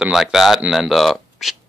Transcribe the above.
Something like that, and then the